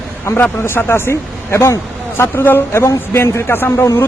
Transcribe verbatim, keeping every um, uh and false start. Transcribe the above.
আমরা আপনাদের সাথে আছি এবং ছাত্রদল এবং বিএনপির কাছে আমরা অনুরোধ।